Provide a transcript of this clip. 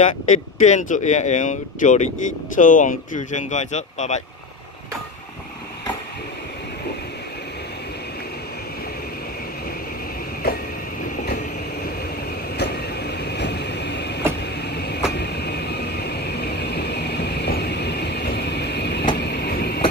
一边做 L901车王巨圈快车，拜拜。